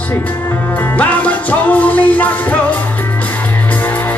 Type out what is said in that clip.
Mama told me not to.